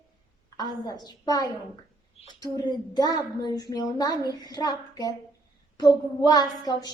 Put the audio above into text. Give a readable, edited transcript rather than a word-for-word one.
A zaś pająk, który dawno już miał na nie chrapkę, pogłaskał.